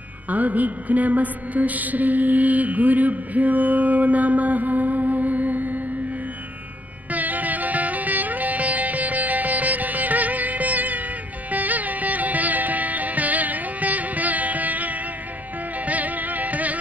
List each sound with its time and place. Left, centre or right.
0.3 s mantra: right
7.1 s music: right